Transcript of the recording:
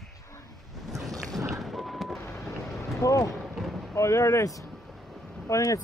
Oh, there it is. I think it's